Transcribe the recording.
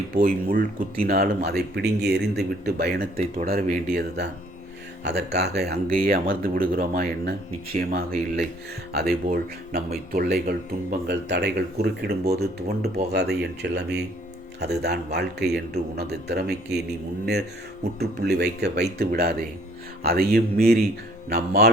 போய் முள் குத்தினாலும் அதை பிடுங்கி எறிந்துவிட்டு பயணத்தை தொடர வேண்டியதுதான். அதற்காக அங்கேயே அமர்ந்து விடுகிறோமா என்ன? நிச்சயமாக இல்லை. அதேபோல் நம்மை தொல்லைகள், துன்பங்கள், தடைகள் குறுக்கிடும்போது துவண்டு போகாதே என் செல்லமே. அதுதான் வாழ்க்கை என்று உனது திறமைக்கு நீ முன்னே முற்றுப்புள்ளி வைத்து விடாதே. அதையும் மீறி நம்மால்.